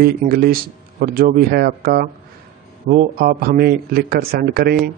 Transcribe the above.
English और जो भी है आपका, वो आप हमें लिखकर सेंड करें।